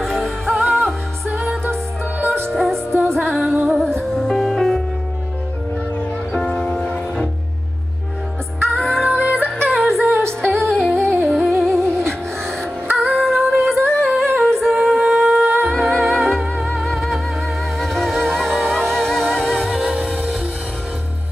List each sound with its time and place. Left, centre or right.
0.0 s music: centre
2.5 s music: centre
6.3 s music: centre
8.6 s music: centre
9.2 s music: right
9.8 s music: centre
11.8 s music: right
12.9 s music: centre
14.3 s humming: centre
15.6 s music: centre
19.9 s music: centre